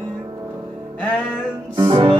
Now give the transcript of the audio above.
And so.